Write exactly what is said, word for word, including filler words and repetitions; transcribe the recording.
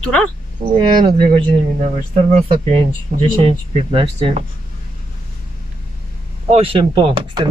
Która? Nie no, dwie godziny minęły. czternasta pięć, dziesięć, piętnaście. osiem po.